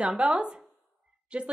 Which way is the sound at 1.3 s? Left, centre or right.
Right.